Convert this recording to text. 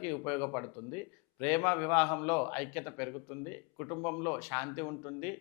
ఉపయోగపడుతుంది. ప్రేమ వివాహంలో ఐక్యత పెరుగుతుంది. కుటుంబంలో శాంతి ఉంటుంది.